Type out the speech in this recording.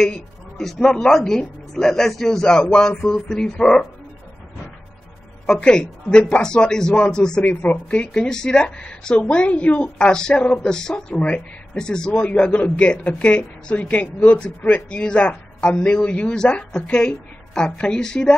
It's not logging. Let's use 1234. Okay, the password is 1234. Okay, can you see that? So when you are set up the software, this is what you are going to get. Okay, so you can go to create user, a new user. Okay, can you see that?